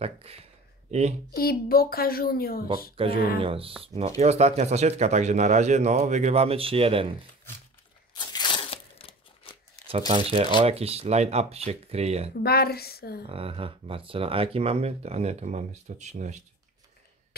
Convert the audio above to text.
Tak. I? I Boca Juniors. Boca Juniors. No i ostatnia saszetka, także na razie no wygrywamy 3-1. Co tam się... O, jakiś line-up się kryje. Barca. Aha, Barcelona. A jaki mamy? A nie, to mamy 113.